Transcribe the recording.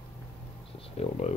This is hell no.